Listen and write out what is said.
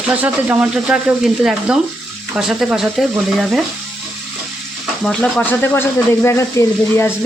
মশলার সাথে টমেটোটাকেও কিন্তু একদম কষাতে কষাতে গলে যাবে। মশলা কষাতে কষাতে দেখবে একটা তেল বেরিয়ে আসবে।